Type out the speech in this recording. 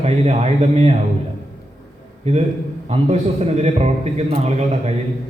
കയ്യിലെ ആയുധമേ ആവില്ല. ഇത് അന്ധവിശ്വാസത്തിനെതിരെ പ്രവർത്തിക്കുന്ന ആളുകളുടെ കയ്യിൽ.